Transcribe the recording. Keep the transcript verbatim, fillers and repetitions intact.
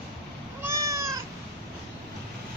(no speech)